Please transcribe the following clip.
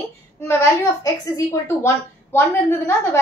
My value of x is equal to 1. 1 இருந்ததுன்னா the